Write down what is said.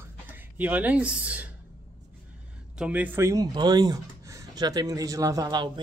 E olha isso. Tomei foi um banho. Já terminei de lavar lá o